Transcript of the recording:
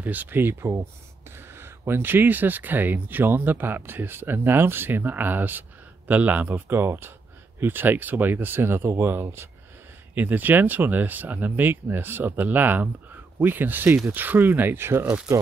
His people. When Jesus came, John the Baptist announced him as the Lamb of God, who takes away the sin of the world. In the gentleness and the meekness of the Lamb, we can see the true nature of God.